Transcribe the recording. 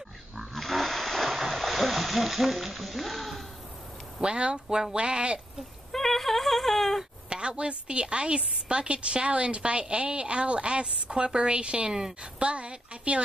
Well, we're wet. That was the Ice Bucket Challenge by ALS Corporation. But I feel